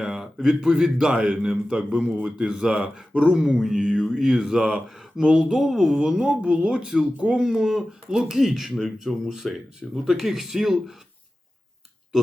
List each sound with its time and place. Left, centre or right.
0.0 s a man's voice: centre
1.9 s speech: right
4.2 s speech: centre
5.5 s speech: centre